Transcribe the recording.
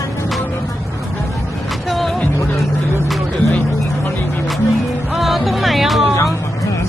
โชว์ เขาเดินถือไอ้กุ้งเขารีวิว อ๋อตรงไหนอ๋อ